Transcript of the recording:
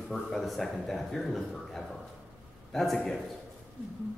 Hurt by the second death. You're going to live forever. That's a gift.